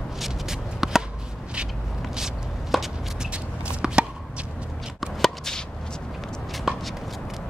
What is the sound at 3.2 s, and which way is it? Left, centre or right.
Chopping, centre.